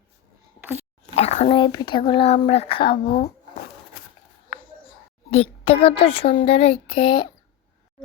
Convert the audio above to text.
এখন এই পিঠাগুলো আমরা খাবো। দেখতে কত সুন্দর হয়েছে।